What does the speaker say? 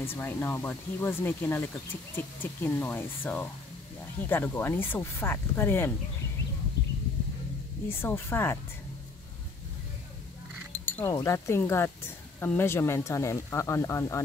Right now, but he was making a little tick tick ticking noise, so yeah, he gotta go. And he's so fat. Look at him. He's so fat. Oh, that thing got a measurement on him, on.